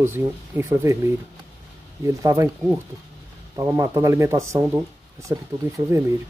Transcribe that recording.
Infravermelho. E ele estava em curto, estava matando a alimentação do receptor do infravermelho.